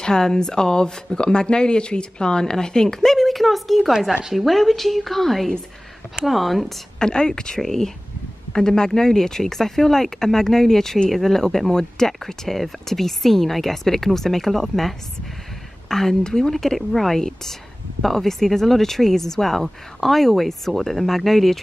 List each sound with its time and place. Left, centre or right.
0.0 s speech: left
3.1 s a sound: centre
4.3 s speech: centre
7.0 s speech: left
7.6 s speech: centre
11.7 s speech: centre